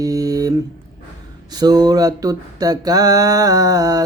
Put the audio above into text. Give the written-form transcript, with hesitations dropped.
সূরাতুত তাকাসুর।